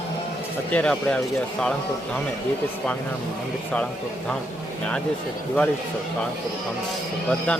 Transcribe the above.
અત્યારે આપણે આવી ગયા સાળંગપુર ધામે, બીએપીએસ સ્વામિનારાયણ મંદિર સાળંગપુર ધામ. અને આજે છે દિવાળી ઉત્સવ સાળંગપુર ધામ. તો બધા.